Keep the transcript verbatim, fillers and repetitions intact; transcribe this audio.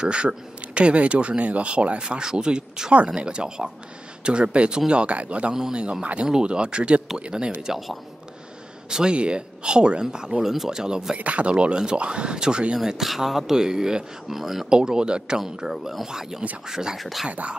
十世，这位就是那个后来发赎罪券的那个教皇，就是被宗教改革当中那个马丁路德直接怼的那位教皇。所以后人把洛伦佐叫做伟大的洛伦佐，就是因为他对于我们欧洲的政治文化影响实在是太大了。